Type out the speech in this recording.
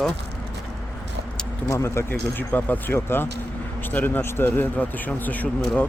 Tu mamy takiego Jeepa Patriota 4x4, 2007 rok.